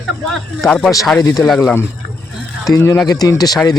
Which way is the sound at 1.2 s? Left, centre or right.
Left.